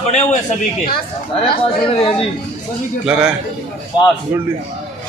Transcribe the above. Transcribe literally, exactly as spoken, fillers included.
बने हुए सभी के। अरे पास। लग रहा है। पास।